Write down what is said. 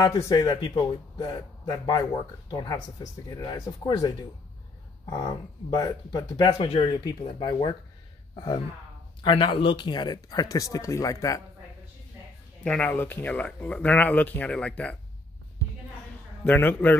Not to say that people that buy work don't have sophisticated eyes. Of course they do. But the vast majority of people that buy work are not looking at it artistically like that. They're not looking at it like that. They're